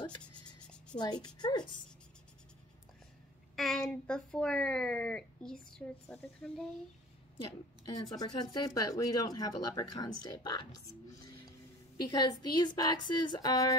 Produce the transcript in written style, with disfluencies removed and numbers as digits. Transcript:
Like hers. And before Easter, it's Leprechaun Day. Yeah, and it's Leprechaun's Day, but we don't have a Leprechaun's Day box because these boxes are